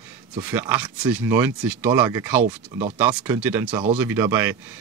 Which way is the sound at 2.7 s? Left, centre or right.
Right.